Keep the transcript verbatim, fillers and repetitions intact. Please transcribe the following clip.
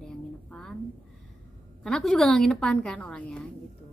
Yang nginepan, karena aku juga nggak nginepan kan orangnya gitu.